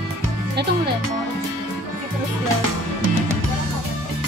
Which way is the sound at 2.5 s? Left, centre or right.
Right.